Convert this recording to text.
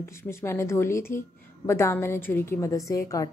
किशमिश मैंने धो ली थी, बादाम मैंने छुरी की मदद से काट।